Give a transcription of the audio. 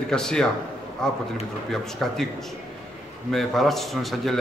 Διαδικασία από την Επιτροπή, από τους κατοίκους, με παράσταση των εισαγγελέα.